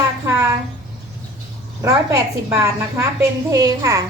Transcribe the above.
ราคา 180 บาทนะคะ เป็นเทค่ะ